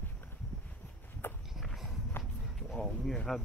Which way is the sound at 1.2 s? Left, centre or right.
Left.